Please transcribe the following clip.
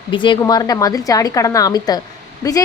വിജയകുമാറിന്റെ മതിൽ ചാടിക്കടന്ന അമിത് വിജയ്.